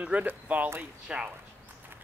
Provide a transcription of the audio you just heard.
100 Volley Challenge.